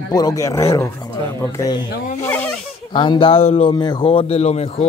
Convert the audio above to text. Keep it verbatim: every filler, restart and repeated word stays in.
Puro guerrero, camarada, porque han dado lo mejor de lo mejor.